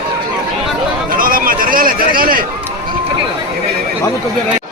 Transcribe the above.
జరగాలి జరగాలి.